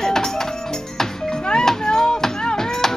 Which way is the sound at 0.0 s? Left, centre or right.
Centre.